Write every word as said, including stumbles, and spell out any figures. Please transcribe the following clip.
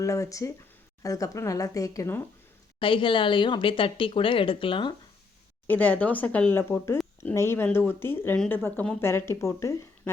உள்ளே வச்சு அதுக்கப்புறம் நல்லா தேய்க்கணும். கைகளாலையும் அப்படியே தட்டி கூட எடுக்கலாம். இதை தோசைக்கல்லில் போட்டு நெய் வந்து ஊற்றி ரெண்டு பக்கமும் பெரட்டி போட்டு.